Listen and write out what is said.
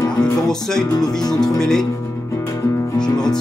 Arrivant au seuil de nos vies entremêlées, je me retire.